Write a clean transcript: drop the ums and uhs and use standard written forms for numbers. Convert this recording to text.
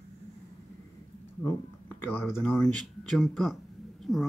Oh, guy with an orange jumper.